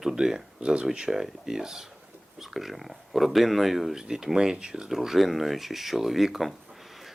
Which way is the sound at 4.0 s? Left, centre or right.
Centre.